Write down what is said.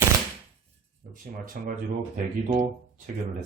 역시 마찬가지로 배기도 체결을.